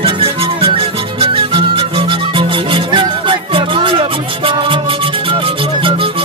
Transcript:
Y después te voy a buscar.